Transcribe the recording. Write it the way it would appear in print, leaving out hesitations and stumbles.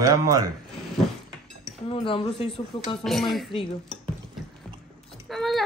Prea mare. Nu, dar am vrut să-i suflu ca să nu mai frigă. Mama.